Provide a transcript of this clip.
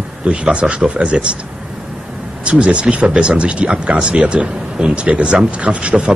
durch Wasserstoff ersetzt. Zusätzlich verbessern sich die Abgaswerte und der Gesamtkraftstoffverbrauch.